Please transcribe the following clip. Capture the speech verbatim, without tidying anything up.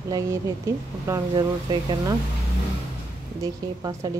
लगी रहती। आप लोग ज़रूर ट्राई करना। देखिए पास्ता।